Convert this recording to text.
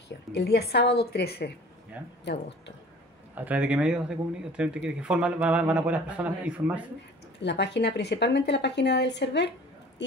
El día sábado 13 de agosto. ¿A través de qué medios de comunicación? ¿De qué forma van a poder las personas informarse? La página, principalmente la página del Servel.